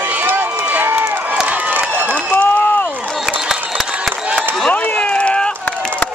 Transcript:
Fumble! Oh yeah!